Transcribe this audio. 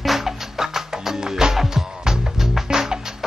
Yeah.